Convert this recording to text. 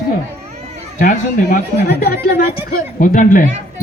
Chance ఉంది మార్చుకునే. వద్దు, అట్లా మార్చుకో. వద్దంట్లే.